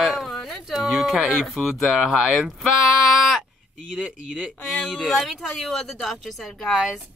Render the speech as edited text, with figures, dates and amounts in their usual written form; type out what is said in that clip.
I want a donut. You can't eat foods that are high in fat. Eat it, eat it, eat it. Let me tell you what the doctor said, guys.